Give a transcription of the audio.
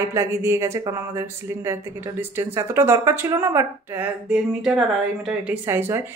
লাগিয়ে দিয়ে গেছে, কারণ আমাদের সিলিন্ডার থেকে এটা ডিস্টেন্স এতটা দরকার ছিল না, বাট 1.5 মিটার আর 2.5 মিটার এটাই সাইজ হয়।